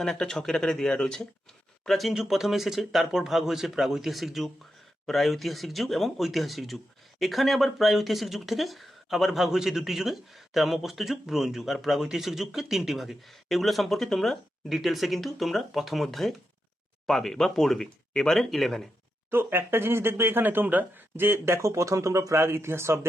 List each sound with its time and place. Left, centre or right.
0.0 s speech: centre
19.3 s speech: right